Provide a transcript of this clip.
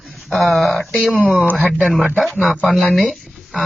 Team head అనమాట. నా పనులన్నీ.